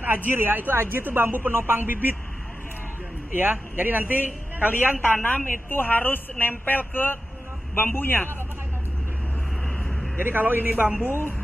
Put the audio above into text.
Ajir ya, itu ajir itu bambu penopang bibit. Ya, jadi nanti kalian tanam itu harus nempel ke bambunya. Jadi kalau ini bambu,